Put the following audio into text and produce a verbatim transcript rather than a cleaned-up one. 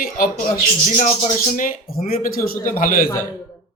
অপ- বিনা অপারেশনে হোমিওপ্যাথি ওষুধে ভালো হয়ে যায়।